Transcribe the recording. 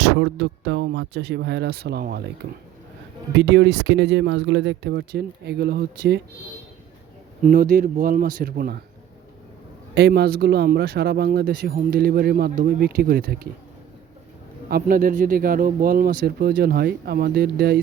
উদ্যোক্তা ও মাছ চাষি ভাইয়েরা, আসসালামু আলাইকুম। ভিডিওর স্ক্রিনে যে মাছগুলো দেখতে পাচ্ছেন, এগুলো হচ্ছে নদীর বোয়াল মাছের পোনা। এই মাছগুলো আমরা সারা বাংলাদেশে হোম ডেলিভারির মাধ্যমে বিক্রি করে থাকি। আপনাদের যদি কারো বোয়াল মাছের প্রয়োজন হয়, আমাদের দেয়া।